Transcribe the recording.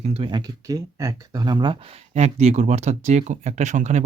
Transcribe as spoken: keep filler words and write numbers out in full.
কিন্তু এক এককে এক, তাহলে আমরা এক দিয়ে করবো, অর্থাৎ যে একটা সংখ্যা নেব।